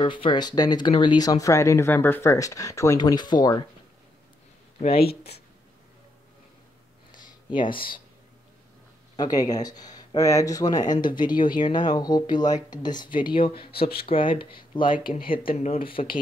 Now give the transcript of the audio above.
1st. Then it's gonna release on Friday, November 1st, 2024. Right? Yes. Okay, guys. Alright, I just want to end the video here now. I hope you liked this video. Subscribe, like, and hit the notification.